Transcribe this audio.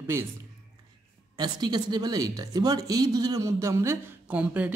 Base, acetic অ্যাসিডের বেলা এইটা। এবার এই দুজনের মধ্যে আমরা কম্পারেটিভ।